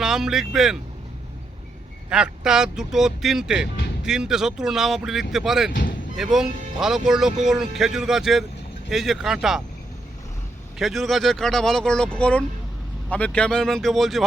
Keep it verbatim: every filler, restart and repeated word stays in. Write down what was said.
নাম লিখবেন, একটা, দুটো, তিনটে, তিনটে শত্রুর নাম আপনি লিখতে পারেন। এবং ভালো করে লক্ষ্য করুন, খেজুর গাছের এই যে কাঁটা, খেজুর গাছের কাঁটা ভালো করে লক্ষ্য করুন। আমি ক্যামেরাম্যানকে বলছি।